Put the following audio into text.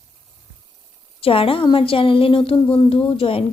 যারা আমার চ্যানেলে নতুন বন্ধু জয়েন